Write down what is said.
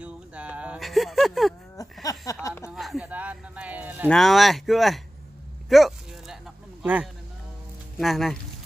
Nao ai, gŭ ai. Gŭ. Nè. Nè, nè.